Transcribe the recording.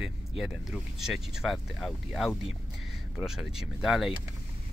Jeden, drugi, trzeci, czwarty, Audi, Audi. Proszę, lecimy dalej.